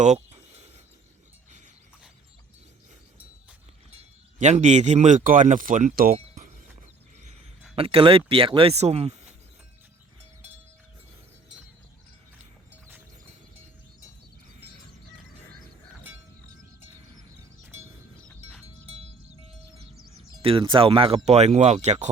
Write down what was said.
ก ยังดีที่มื้อก่อนนะฝนตก มันก็เลยเปียกเลยซุ่ม ตื่นเช้ามาก็ปล่อยงัวออกจากค